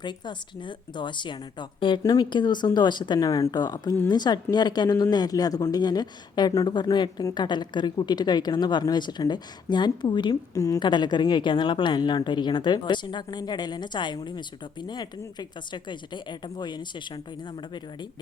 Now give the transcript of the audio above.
ബ്രേക്ക്ഫാസ്റ്റിന് ദോശയാണ് കേട്ടോ. ഏട്ടന് മിക്ക ദിവസവും ദോശ തന്നെ വേണം കേട്ടോ. അപ്പോൾ ഇന്ന് ചട്നി അരയ്ക്കാനൊന്നും നേരില്ല. അതുകൊണ്ട് ഞാൻ ഏട്ടനോട് പറഞ്ഞു ഏട്ടൻ കടലക്കറി കൂട്ടിയിട്ട് കഴിക്കണമെന്ന് പറഞ്ഞു വെച്ചിട്ടുണ്ട്. ഞാൻ പൂരിയും കടലക്കറിയും കഴിക്കാമെന്നുള്ള പ്ലാനിലാണ് കേട്ടോ ഇരിക്കണത്. ദോശ ഉണ്ടാക്കണതിന്റെ ഇടയിൽ തന്നെ ചായയും കൂടി വെച്ചിട്ടോ. പിന്നെ ഏട്ടൻ ബ്രേക്ക്ഫാസ്റ്റൊക്കെ കഴിച്ചിട്ട് ഏട്ടൻ പോയതിന് ശേഷം കേട്ടോ ഇനി നമ്മുടെ പരിപാടി.